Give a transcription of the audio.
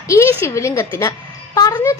ഈ ശിവലിംഗത്തിന് പറഞ്ഞു.